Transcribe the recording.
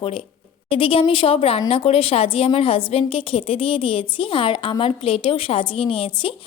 করে। এদিকে আমি সব রান্না করে সাজিয়ে আমার হাজব্যান্ডকে খেতে দিয়ে দিয়েছি, আর আমার প্লেটেও সাজিয়ে নিয়েছি।